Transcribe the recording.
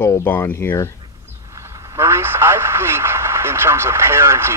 Bulb on here. Maurice, I think in terms of parenting,